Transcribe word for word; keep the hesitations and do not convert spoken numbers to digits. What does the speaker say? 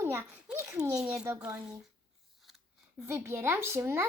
Nikt mnie nie dogoni. Wybieram się na